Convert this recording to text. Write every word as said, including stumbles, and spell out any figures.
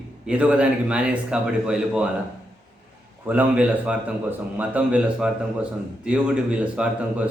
ఏదో ఒక దానికి మేనేజ్ కాబట్టి వెళ్ళిపోవాలా? కులం వీళ్ళ స్వార్థం కోసం, మతం వీళ్ళ స్వార్థం కోసం, దేవుడి వీళ్ళ స్వార్థం కోసం.